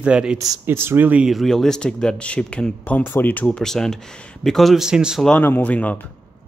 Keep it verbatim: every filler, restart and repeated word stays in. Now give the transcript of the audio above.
That it's, it's really realistic that S H I B can pump forty-two percent because we've seen Solana moving up.